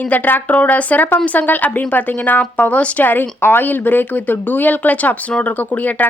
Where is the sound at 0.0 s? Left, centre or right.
Left.